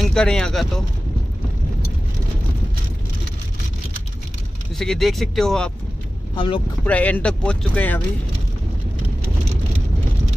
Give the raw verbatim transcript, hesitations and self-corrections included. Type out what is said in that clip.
भयंकर है यहाँ का। तो जैसे कि देख सकते हो आप, हम लोग पूरा एंड तक पहुंच चुके हैं अभी।